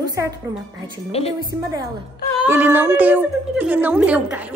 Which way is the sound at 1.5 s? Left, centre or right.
Centre.